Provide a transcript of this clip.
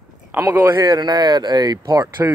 I'm gonna go ahead and add a part two